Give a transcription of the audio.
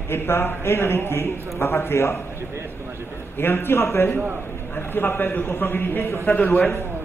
Et par Enrique Baratea. Et un petit rappel de consanguinité sur Saddlewell.